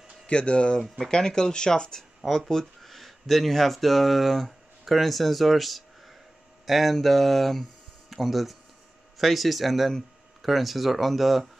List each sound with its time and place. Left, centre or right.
0.3 s speech: left
0.8 s speech: centre
1.1 s speech: centre
2.5 s speech: centre